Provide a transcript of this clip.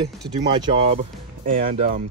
To do my job and